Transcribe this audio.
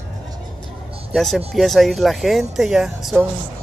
Ya se empieza a ir la gente, ya son.